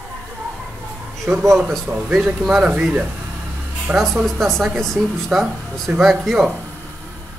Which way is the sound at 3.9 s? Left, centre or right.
Right.